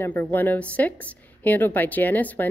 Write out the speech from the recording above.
Number 106, handled by Janice.